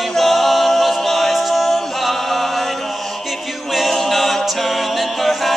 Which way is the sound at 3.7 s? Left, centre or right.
Centre.